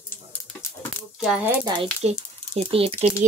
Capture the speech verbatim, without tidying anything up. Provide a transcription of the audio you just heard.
योग क्या है, डाइट के पेट के लिए।